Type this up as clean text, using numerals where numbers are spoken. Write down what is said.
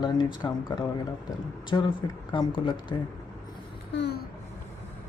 काम करावं लागेल आपल्याला. चलो फिर काम को लगते हैं.